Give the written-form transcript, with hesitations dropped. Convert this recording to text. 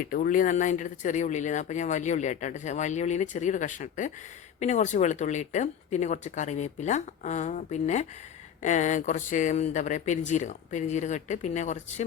ഇട്ട്. ഉള്ളി എന്ന് പറഞ്ഞാൽ അതിന്റെ അടുത്ത് ചെറിയ ഉള്ളിയില്ല, അപ്പോൾ ഞാൻ വലിയ ഉള്ളി ഇട്ടോ. വലിയ ഉള്ളീന്റെ ചെറിയൊരു കഷ്ണം ഇട്ട്, പിന്നെ കുറച്ച് വെളുത്തുള്ളി ഇട്ട്, പിന്നെ കുറച്ച് കറിവേപ്പില, പിന്നെ കുറച്ച് എന്താ പറയുക പെരുംജീരകം ഇട്ട്, പിന്നെ കുറച്ച്.